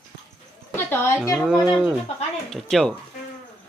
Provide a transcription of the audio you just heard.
Cov cauj,